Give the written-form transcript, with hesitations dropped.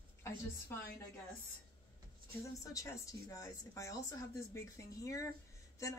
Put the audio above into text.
I just find, I guess, because I'm so chesty, you guys, if I also have this big thing here, then